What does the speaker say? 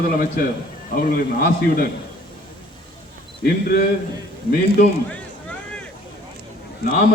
முதலமைச்சர் அவர்களின் ஆசியுடன் இன்று மீண்டும் நாம.